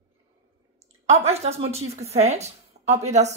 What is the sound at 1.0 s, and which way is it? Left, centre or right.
A woman's voice, right.